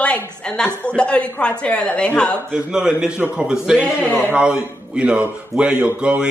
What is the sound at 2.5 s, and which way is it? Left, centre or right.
A man's voice, centre.